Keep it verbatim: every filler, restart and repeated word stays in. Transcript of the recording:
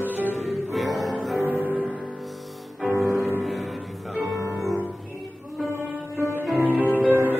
Together.